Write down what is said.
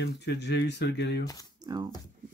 Tu as déjà eu Solgaleo. Oh.